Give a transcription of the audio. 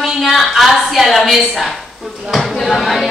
Camina hacia la mesa.